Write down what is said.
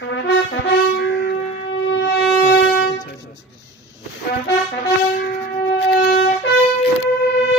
(no speech)